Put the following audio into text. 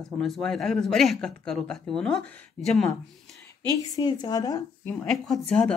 تَتھ وَنو أسۍ واحد۔ اگر أسۍ واریاہ کَتھ کَرو، تَتھ تہِ وَنو جمع۔ ایک سے زیادہ، یِم اَکہِ کھۄتہٕ زیادٕ۔